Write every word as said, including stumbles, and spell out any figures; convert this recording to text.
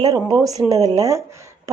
ரொம்பவும் சின்னதில்லை.